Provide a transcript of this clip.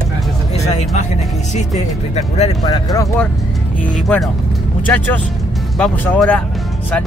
Esas imágenes que hiciste espectaculares para Crossword. Y bueno, muchachos, vamos ahora.